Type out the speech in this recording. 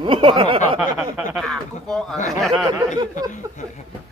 Aku kok.